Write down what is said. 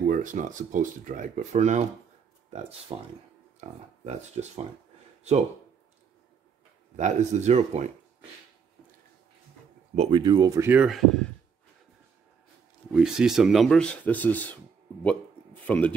Where it's not supposed to drag, but for now, that's fine. That's just fine. So that is the ZeroPoint. What we do over here, we see some numbers. This is what from the